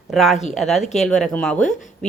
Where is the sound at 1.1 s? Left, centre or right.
Centre.